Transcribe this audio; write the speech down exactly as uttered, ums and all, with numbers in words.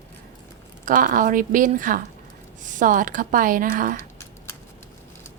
ก็เอาริบบิ้นค่ะ สอดเข้าไปนะคะ